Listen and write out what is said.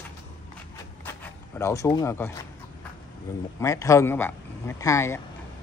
Đổ xuống rồi coi, gần 1 mét hơn các bạn, 1,2 m á.